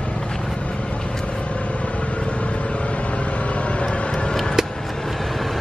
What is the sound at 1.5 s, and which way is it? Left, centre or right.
Vehicle, left.